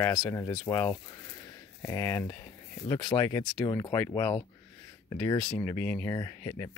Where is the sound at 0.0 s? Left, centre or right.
Centre.